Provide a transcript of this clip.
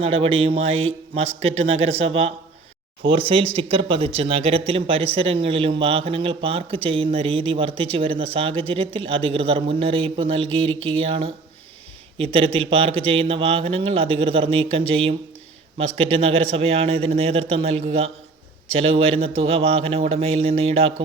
നടപടിയുമായി മസ്കറ്റ് നഗരസഭ. Four sale sticker പതിച്ച് നഗരത്തിലും പരിസരങ്ങളിലും വാഹനങ്ങൾ പാർക്ക് ചെയ്യുന്ന രീതി വർദ്ധിച്ചു വരുന്ന സാഹചര്യത്തിൽ അധികൃതർ മുന്നറിയിപ്പ് നൽകിയിരിക്കുകയാണ്. ഇത്തരത്തിൽ പാർക്ക് ചെയ്യുന്ന വാഹനങ്ങൾ അധികൃതർ നീക്കം ചെയ്യും. മസ്കറ്റ് നഗരസഭയാണ് ഇതിന് നേതൃത്വം നൽകുക. ചെലവ് വരുന്ന തുക വാഹന ഉടമയിൽ നിന്ന് ഈടാക്കും.